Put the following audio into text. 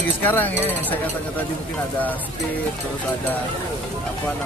Sekarang ya, yang saya katakan tadi mungkin ada speed, terus ada apa.